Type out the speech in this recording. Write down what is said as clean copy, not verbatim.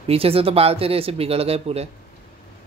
पीछे से तो बाल तेरे ऐसे बिगड़ गए पूरे।